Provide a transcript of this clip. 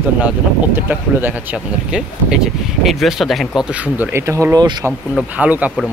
নেওয়ার জন্য প্রত্যেকটা খুলে দেখাচ্ছি আপনাদেরকে। এই যে এই ড্রেসটা দেখেন কত সুন্দর, এটা হলো সম্পূর্ণ ভালো কাপড়ের।